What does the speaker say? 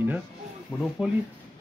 Ne? Monopoly?